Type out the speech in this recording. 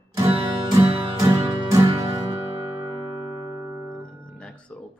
And then the next little